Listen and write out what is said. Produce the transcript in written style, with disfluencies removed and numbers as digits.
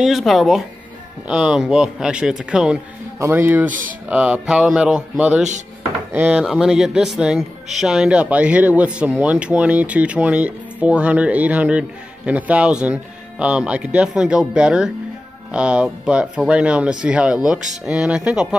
Use a Powerball. Well, actually it's a cone. I'm gonna use Power Metal Mothers, and I'm gonna get this thing shined up. I hit it with some 120, 220, 400, 800, and 1,000. I could definitely go better, but for right now I'm gonna see how it looks, and I think I'll probably